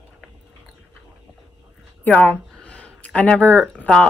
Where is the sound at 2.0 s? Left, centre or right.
Centre.